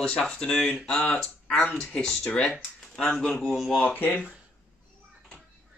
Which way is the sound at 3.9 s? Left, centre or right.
Left.